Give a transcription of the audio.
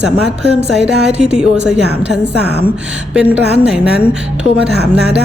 สามารถเพิ่มไซส์ได้ที่ดีโอสยามชั้น 3 เป็นร้านไหนนั้นโทรมาถามนาได้